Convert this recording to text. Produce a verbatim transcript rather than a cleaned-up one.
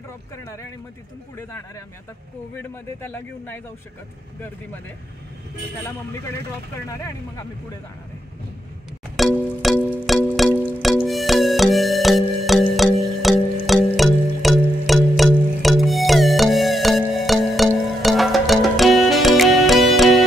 Drop करणार आहे आणि मग तिथून पुढे जाणार आहे आम्ही. आता कोविडमध्ये त्याला घेऊन नाही जाऊ शकत गर्दीमध्ये, तर त्याला मम्मीकडे ड्रॉप करणार आहे आणि मग आम्ही पुढे जाणार आहे.